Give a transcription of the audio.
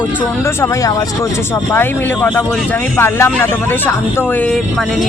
প্রচণ্ড সবাই আওয়াজ করছে, সবাই মিলে কথা বলছে, আমি পারলাম না তোমাদের শান্ত হয়ে মানে।